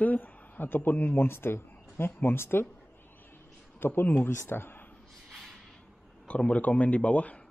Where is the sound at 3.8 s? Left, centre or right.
Left.